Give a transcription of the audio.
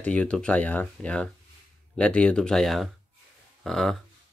Di YouTube saya ya. Lihat di YouTube saya.